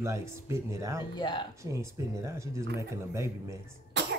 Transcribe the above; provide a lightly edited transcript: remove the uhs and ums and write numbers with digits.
Like spitting it out? Yeah. She ain't spitting it out. She just making a baby mess.